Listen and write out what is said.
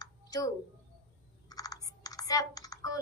2 7.